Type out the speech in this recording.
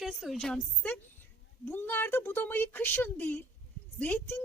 Şey söyleyeceğim size. Bunlarda budamayı kışın değil, zeytin